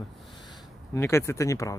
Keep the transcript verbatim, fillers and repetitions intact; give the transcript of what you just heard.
Мне кажется, это неправда.